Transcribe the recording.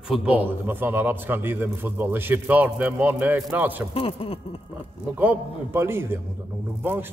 Futbolli, domethonë arabët s'kanë lidhje me futboll, dhe shqiptarët ne mon ne e knaqëm. Nuk ka pa lidhje, nuk bën.